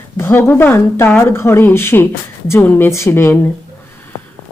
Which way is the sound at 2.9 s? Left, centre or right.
Left.